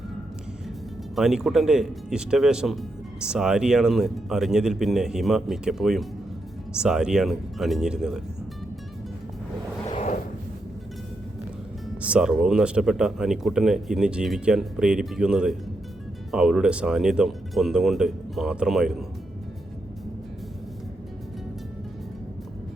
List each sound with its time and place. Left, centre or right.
1.1 s speech: centre
9.8 s a sound: left
12.0 s speech: centre